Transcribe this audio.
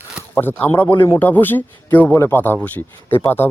অর্থাৎ আমরা বলি মোটা ভুসি, কেউ বলে পাতা ভুসি। এই পাতা।